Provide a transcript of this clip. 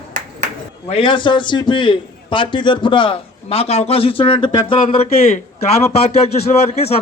YSRCP party తరఫున మాకు అవకాశం ఇచ్చినటువంటి పెద్దలందరికీ, గ్రామ పార్టీ అధ్యక్షుల వారికి,